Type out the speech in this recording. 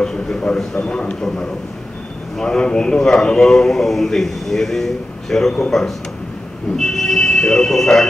శుద్ధి పరిశ్రమ అంటున్నారు. మన ముందుగా అనుభవం ఉంది, ఏది? చెరుకు పరిశ్రమ. చెరుకు ఫ్యాక్టరీ.